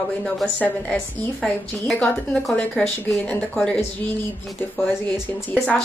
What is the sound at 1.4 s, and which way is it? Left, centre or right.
Speech, centre.